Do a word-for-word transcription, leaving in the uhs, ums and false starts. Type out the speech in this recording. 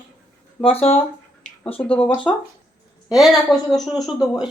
বসো, ওষুধ দেবো, বসো। এই দেখো ওষুধ ওষুধ ওষুধ দেবো।